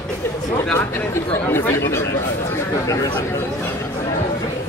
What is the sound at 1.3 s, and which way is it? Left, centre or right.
Speech, left.